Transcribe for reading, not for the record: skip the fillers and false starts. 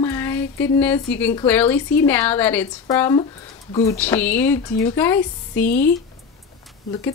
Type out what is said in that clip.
My goodness, you can clearly see now that it's from Gucci. Do you guys see? Look at